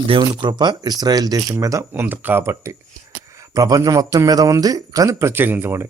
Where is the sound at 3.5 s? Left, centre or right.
Right.